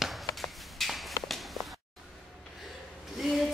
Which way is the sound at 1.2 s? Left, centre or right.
Centre.